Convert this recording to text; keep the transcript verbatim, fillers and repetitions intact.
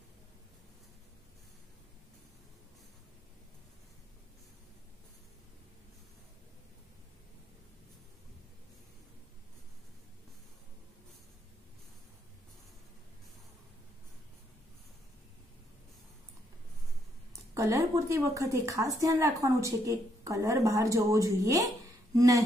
Colour પૂરતી વખતે ખાસ ધ્યાન રાખવાનું છે કે કલર બહાર જવો જોઈએ નહીં.